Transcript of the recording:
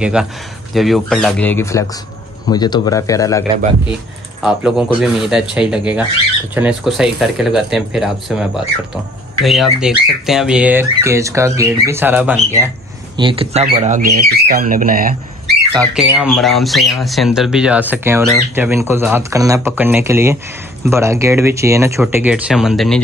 लगेगा जब ये ऊपर लग जाएगी फ्लेक्स। मुझे तो बड़ा प्यारा लग रहा है, बाकी आप लोगों को भी उम्मीद है अच्छा ही लगेगा। तो चलें इसको सही करके लगाते हैं, फिर आपसे मैं बात करता हूँ। तो ये आप देख सकते हैं अब ये केज का गेट भी सारा बन गया है। ये कितना बड़ा गेट इसका हमने बनाया है ताकि हम आराम से यहाँ से अंदर भी जा सकें, और जब इनको आज़ाद करना है पकड़ने के लिए बड़ा गेट भी चाहिए ना, छोटे गेट से हम अंदर नहीं।